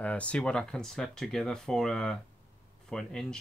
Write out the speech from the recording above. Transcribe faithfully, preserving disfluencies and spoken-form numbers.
Uh, see what I can slap together for a, for an engine.